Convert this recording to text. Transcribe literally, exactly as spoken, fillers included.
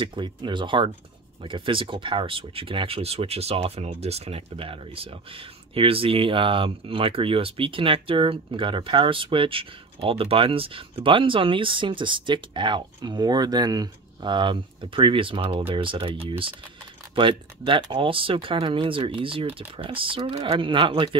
Basically, there's a hard, like a physical power switch. You can actually switch this off and it'll disconnect the battery. So here's the um, micro U S B connector. We got our power switch, all the buttons. The buttons on these seem to stick out more than um, the previous model of theirs that I used. But that also kind of means they're easier to press, sort of. I'm not like they